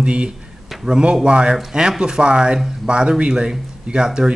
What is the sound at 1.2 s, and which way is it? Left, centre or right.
Speech, right.